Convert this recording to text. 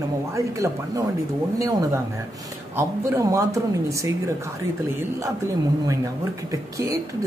நம்ம வாழ்க்கையில் பண்ண வேண்டியது ஒன்றே ஒன்று தாங்க. அவரை மாத்திரம் நீங்கள் செய்கிற காரியத்தில் எல்லாத்துலேயும் முன் வைங்க. அவர்கிட்ட கேட்டுட்டு.